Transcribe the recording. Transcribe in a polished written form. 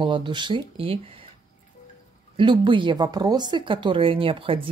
Души и любые вопросы, которые необходимы.